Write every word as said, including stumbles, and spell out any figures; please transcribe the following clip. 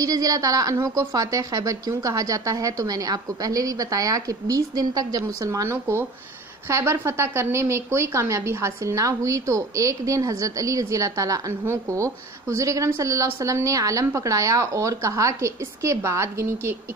रज़ी अल्लाह ताला अन्हु को फ़ातेह खैबर क्यों कहा जाता है? तो मैंने आपको पहले भी बताया कि बीस दिन तक जब मुसलमानों को खैबर फ़तह करने में कोई कामयाबी हासिल ना हुई तो एक दिन हज़रत अली रज़ी अल्लाह ताला अन्हु को हुज़ूर अकरम सल्लल्लाहु अलैहि वसल्लम ने आलम पकड़ाया और कहा कि इसके बाद यानी कि।